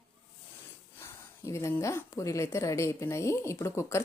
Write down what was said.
ఈ విధంగా పూరీలు అయితే రెడీ అయిపోయినాయి. ఇప్పుడు కుక్కర్